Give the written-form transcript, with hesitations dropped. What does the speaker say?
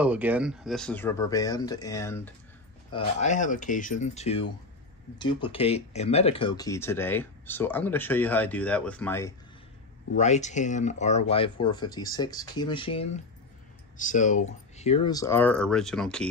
Hello again, this is Rubberband, and I have occasion to duplicate a Medeco key today. So I'm going to show you how I do that with my Rytan RY456 key machine. So here's our original key.